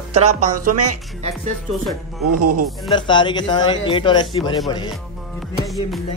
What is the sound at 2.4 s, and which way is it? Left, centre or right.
Speech, right.